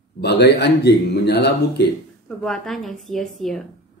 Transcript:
Bagai anjing menyalak bukit. Perbuatan yang sia-sia.